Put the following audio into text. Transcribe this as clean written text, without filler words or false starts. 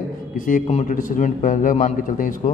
किसी एक commutator segment पहले मान के चलते हैं इसको।